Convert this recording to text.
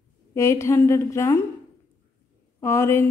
800 gram orange.